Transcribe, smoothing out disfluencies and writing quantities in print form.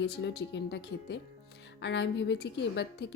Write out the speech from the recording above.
লেগেছিলো চিকেনটা খেতে। আর আমি ভেবেছি কি এবার থেকে।